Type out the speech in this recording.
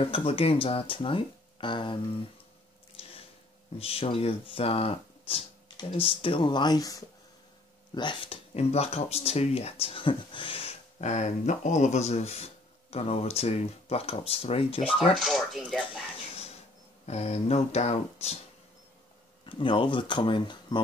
A couple of games are tonight, and show you that there is still life left in Black Ops 2 yet. And not all of us have gone over to Black Ops 3 just yet. Hardcore team deathmatch. No doubt, you know, over the coming months.